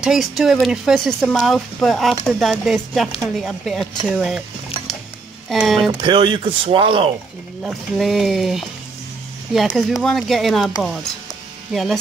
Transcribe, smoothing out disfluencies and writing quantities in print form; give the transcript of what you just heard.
Taste to it when it first hits the mouth, but after that there's definitely a bit to it. And like a pill you could swallow. Lovely. Yeah, because we want to get in our bod. Yeah, let's.